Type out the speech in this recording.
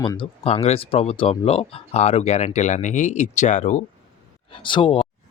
ముందు కాంగ్రెస్ ప్రభుత్వంలో 6 గ్యారంటీలు అనేవి ఇచ్చారు. సో.